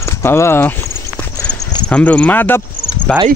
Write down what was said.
अब हाम्रो माधव भाइ।